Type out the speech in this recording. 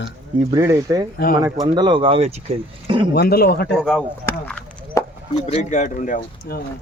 ఈ బ్రీడ్ అయితే మనకు 100లో ఒక ఆవే చిక్కేది. 100లో ఒకటే. ఒక ఆవు. ఈ బ్రీడ్ క్యారెక్టర్ ఉండే ఆవు.